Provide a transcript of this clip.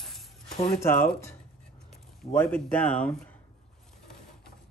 Pull it out, wipe it down.